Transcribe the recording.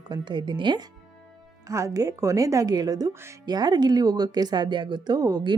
ಅಂತ ಇದ್ದೀನಿ. ಹಾಗೆ ಕೊನೆಯದಾಗಿ ಹೇಳೋದು, ಯಾರಿಗಿಲ್ಲಿ ಹೋಗೋಕ್ಕೆ ಸಾಧ್ಯ ಆಗುತ್ತೋ ಹೋಗಿ.